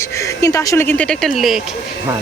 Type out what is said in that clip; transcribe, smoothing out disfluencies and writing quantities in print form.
কিন্তু আসলে কিন্তু এটা একটা লেক। হ্যাঁ।